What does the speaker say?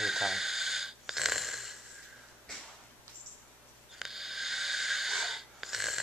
Time.